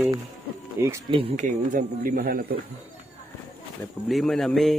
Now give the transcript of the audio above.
I-explain kay unsang problema na to. Na problema na may.